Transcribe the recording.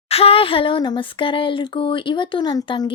Hi, hello, ನಮಸ್ಕಾರ ಎಲ್ರಿಗೂ. ಇವತ್ತು ನನ್ನ ತಂಗಿ.